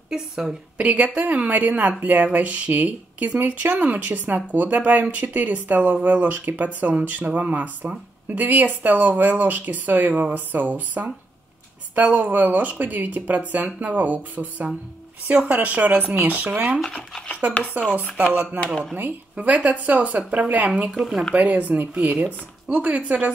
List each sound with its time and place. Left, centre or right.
0.1 s a woman's voice: centre
20.9 s speech: centre
21.4 s a woman's voice: right